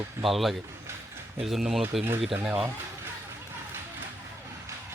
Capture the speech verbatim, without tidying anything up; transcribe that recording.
ভালো লাগে, এর জন্য মূলত এই মুরগিটা নেওয়া।